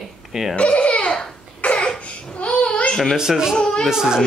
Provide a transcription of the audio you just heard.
Yeah. And this is.